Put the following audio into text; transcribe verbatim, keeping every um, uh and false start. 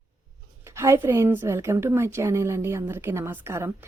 Hi friends, welcome to my channel అండి. అందరికీ నమస్కారం.